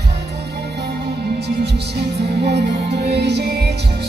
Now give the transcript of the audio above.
太多童话梦境出现在我的回忆。